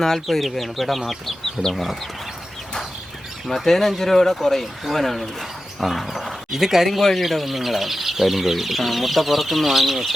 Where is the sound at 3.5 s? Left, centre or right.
Centre.